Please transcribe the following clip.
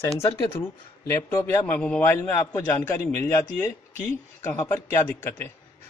Sensor के through laptop या mobile में आपको जानकारी मिल जाती है कि कहाँ पर क्या दिक्कत है।